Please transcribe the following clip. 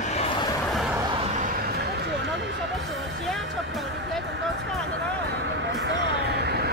Nó cũng sao bắt chuột xé chập lại đi thế cũng có cha thế đó.